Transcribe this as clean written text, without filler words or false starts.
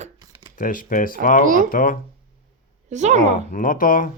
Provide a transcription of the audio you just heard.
Też PSV, a to? Zoma. O, no to.